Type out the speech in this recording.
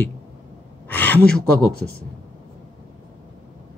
아무 효과가 없었어요.